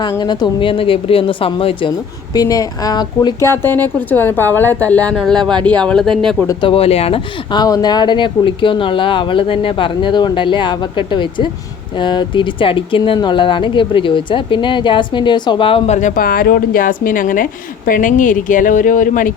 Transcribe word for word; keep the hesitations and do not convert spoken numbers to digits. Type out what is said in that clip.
അങ്ങനെ തുമ്മിയെന്ന് ഗബ്രി ഒന്ന് സമ്മതിച്ചു തന്നു. പിന്നെ കുളിക്കാത്തതിനെക്കുറിച്ച് പറഞ്ഞപ്പോൾ അവളെ തല്ലാനുള്ള വടി അവൾ തന്നെ കൊടുത്ത പോലെയാണ്. ആ ഒന്നരാടനെ കുളിക്കുമെന്നുള്ളത് അവൾ തന്നെ പറഞ്ഞത് കൊണ്ടല്ലേ അവക്കെട്ട് വെച്ച് തിരിച്ചടിക്കുന്നെന്നുള്ളതാണ് ഗബ്രി ചോദിച്ചത്. പിന്നെ ജാസ്മിന്റെ ഒരു സ്വഭാവം പറഞ്ഞപ്പോൾ ആരോടും ജാസ്മിൻ അങ്ങനെ പിണങ്ങിയിരിക്കുകയല്ല. ഒരു ഒരു മണിക്കൂർ.